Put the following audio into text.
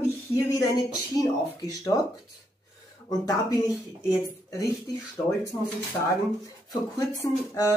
Habe ich hier wieder eine Jean aufgestockt und da bin ich jetzt richtig stolz, muss ich sagen. Vor kurzem